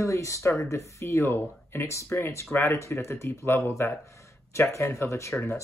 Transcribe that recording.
Really started to feel and experience gratitude at the deep level that Jack Cannfield had shared in that